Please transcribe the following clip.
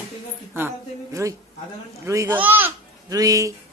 हाँ, रुई रुई ग रुई.